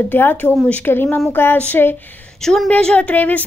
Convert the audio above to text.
વિદ્યાર્થીઓ મુશ્કેલીમાં મુકાયા છે. જૂન 2023.